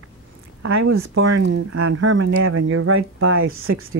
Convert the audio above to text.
I was born on Herman Avenue, right by 60.